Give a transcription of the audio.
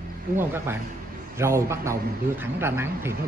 đúng không các bạn? Rồi bắt đầu mình đưa thẳng ra nắng thì nó.